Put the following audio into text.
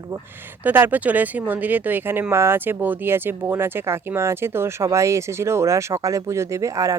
তো তারপর চলে এসেছি মন্দিরে। তো এখানে মা আছে, বৌদি আছে, বোন আছে, কাকিমা আছে, তো সবাই এসেছিলো, ওরা সকালে পুজো দেবে আর।